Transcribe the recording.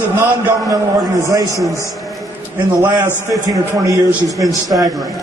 Of non-governmental organizations in the last 15 or 20 years has been staggering.